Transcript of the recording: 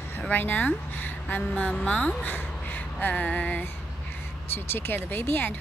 Right now, I'm a mom to take care of the baby at